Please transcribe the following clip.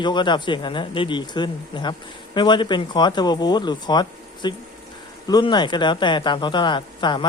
ยกระดับเสียงนั้นได้ดีขึ้นนะครับ ไม่ว่าจะเป็น Cross Turbo Boost หรือ Cross รุ่นไหนก็แล้วแต่ตามท้องตลาดสามารถ